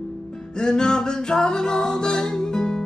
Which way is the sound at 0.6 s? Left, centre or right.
Centre.